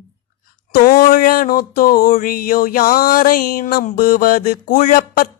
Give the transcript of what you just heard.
தோழனோ தோழியோ யாரை நம்புவது குழப்ப.